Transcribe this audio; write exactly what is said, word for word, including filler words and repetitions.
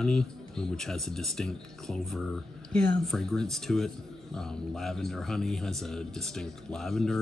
Honey, which has a distinct clover Yeah. fragrance to it. Um, lavender honey has a distinct lavender.